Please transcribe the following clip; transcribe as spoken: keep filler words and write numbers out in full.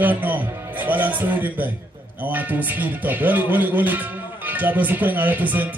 Don't know. Balance the rhythm there. I want to speed it up. Hold it, hold it, hold it. Jabros the Queen I represent.